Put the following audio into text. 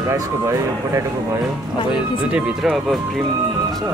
राइसको भयो, यो पोट्याटोको भयो। अब यो दुइटैभित्र अब क्रिम हुन्छ।